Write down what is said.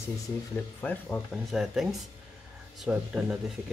Z Flip 5, open settings, swipe down notification.